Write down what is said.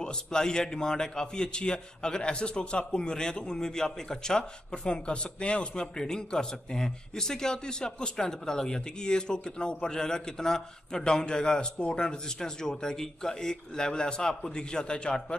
Supply है, demand है, काफी अच्छी है। अगर ऐसे स्टॉक्स आपको मिल रहे हैं तो उनमें भी आप एक अच्छा परफॉर्म कर सकते हैं, उसमें आप ट्रेडिंग कर सकते हैं। इससे क्या होता है, इससे आपको स्ट्रेंथ पता लग जाती है कि ये स्टॉक कितना ऊपर जाएगा, कितना डाउन जाएगा। Support and resistance जो होता है कि एक लेवल ऐसा आपको दिख जाता है चार्ट पर।